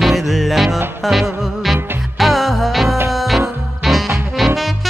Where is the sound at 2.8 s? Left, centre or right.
Right.